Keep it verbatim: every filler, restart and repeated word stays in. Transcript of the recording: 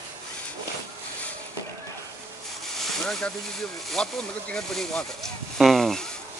ꯉꯔꯥꯡ ꯆꯥꯊꯣꯛꯄꯁꯦ ꯋꯥꯇꯣꯟꯗꯒ ꯆꯤꯡꯈꯠꯄꯅꯤ ꯋꯥꯗ꯫ ꯎꯝ꯫